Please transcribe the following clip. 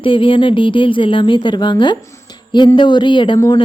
தேவையான டீட்டெயில்ஸ் எல்லாமே தருவாங்க. எந்த ஒரு இடமோ.